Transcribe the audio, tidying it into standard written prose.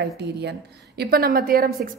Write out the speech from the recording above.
Criterion. இப்போ நம்ம theorem 6.